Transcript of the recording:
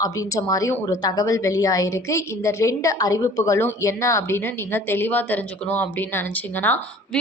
அப்படின்ற மாதிரியும் ஒரு தகவல் வெளியாயிருக்கு. இந்த ரெண்டு அறிவிப்புகளும் என்ன அப்படின்னு நீங்கள் தெளிவாக தெரிஞ்சுக்கணும் அப்படின்னு நினச்சிங்கன்னா.